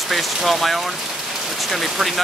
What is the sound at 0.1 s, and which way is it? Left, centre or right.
Speech, centre.